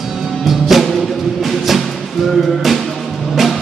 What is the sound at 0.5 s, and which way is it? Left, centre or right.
Music, centre.